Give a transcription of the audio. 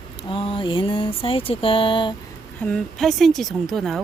얘는 사이즈가 한 8cm 정도 나오고.